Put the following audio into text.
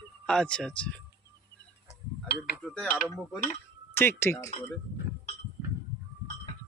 আচ্ছা আচ্ছা। আগে দুটোতে আরম্ভ করি। ঠিক ঠিক। তারপরে।